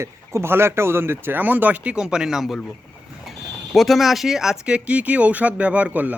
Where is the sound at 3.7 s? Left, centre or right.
Centre; by 6.2 s right.